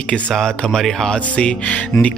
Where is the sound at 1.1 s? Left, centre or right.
Left.